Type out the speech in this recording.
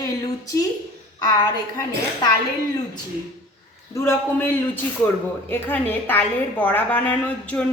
লুচি আর এখানে তালের লুচি, দু রকমের লুচি করব। এখানে তালের বড়া বানানোর জন্য।